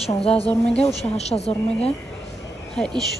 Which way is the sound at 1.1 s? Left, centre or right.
Centre.